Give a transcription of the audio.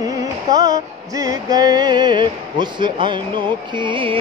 का जिगर, उस अनोखी।